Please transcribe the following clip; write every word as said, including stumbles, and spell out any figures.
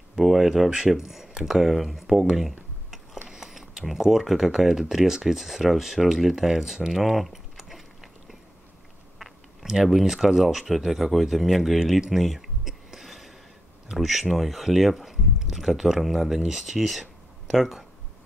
Бывает вообще такая погонь, там корка какая-то трескается, сразу все разлетается. Но я бы не сказал, что это какой-то мега элитный ручной хлеб, с которым надо нестись. Так.